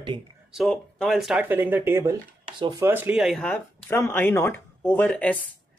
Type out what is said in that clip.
So now I'll start filling the table. So firstly, I have from I0 over S.